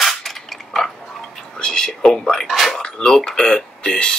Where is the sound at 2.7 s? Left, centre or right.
Centre.